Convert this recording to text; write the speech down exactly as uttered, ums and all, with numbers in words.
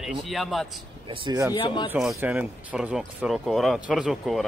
العشية ماتش. العشية نمشيو عاوتاني نتفرجوا، نقصروا كره، نتفرجوا كره.